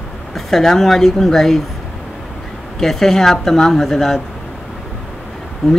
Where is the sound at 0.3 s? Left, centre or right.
Centre.